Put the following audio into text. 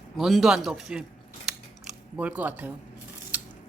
원도 한도 없이 먹을 것 같아요.